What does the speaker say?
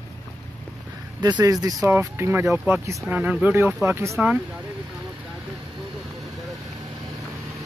This is the soft image of Pakistan and beauty of Pakistan.